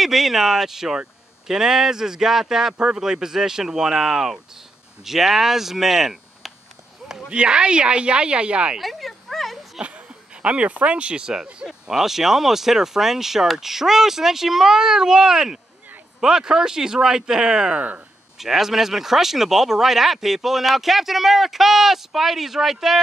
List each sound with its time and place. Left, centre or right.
0.0 s speech: centre
7.2 s speech: centre
8.7 s a sound: centre
9.8 s speech: right
11.6 s speech: centre
17.7 s speech: right
18.4 s speech: centre